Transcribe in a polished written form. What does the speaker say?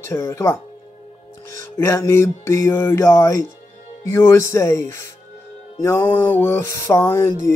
Come on. Let me be your light. You're safe. No one will find you.